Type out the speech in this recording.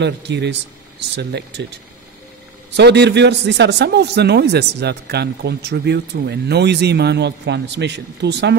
Gear is selected. So dear viewers, these are some of the noises that can contribute to a noisy manual transmission. To summarize,